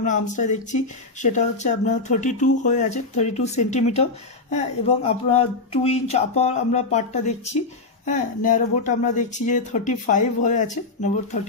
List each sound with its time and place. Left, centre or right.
0.0 s speech: left